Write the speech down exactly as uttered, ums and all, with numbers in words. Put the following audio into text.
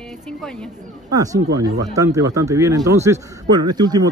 Cinco años. Ah, cinco años, bastante, bastante bien entonces. Bueno, en este último